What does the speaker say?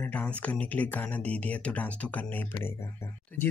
Dance करने के लिए गाना दे दिया तो डांस तो करना ही पड़ेगा। तो।